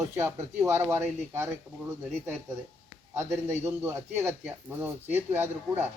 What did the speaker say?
ಬಹುಶಃ ಪ್ರತಿ ವಾರ ವಾರ ಇಲ್ಲಿ ಕಾರ್ಯಕ್ರಮಗಳು ನಡೀತಾ ಇರ್ತದೆ. ಆದ್ದರಿಂದ ಇದೊಂದು ಅತಿ ಅಗತ್ಯ ಸೇತುವೆ ಆದರೂ ಕೂಡ.